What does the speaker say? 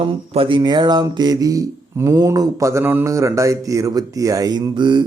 17ஆம் தேதி 3/11/2025.